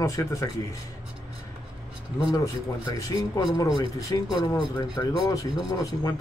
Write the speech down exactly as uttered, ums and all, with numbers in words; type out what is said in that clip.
Siete aquí. Número cincuenta y cinco, número veinticinco, número treinta y dos y número cincuenta.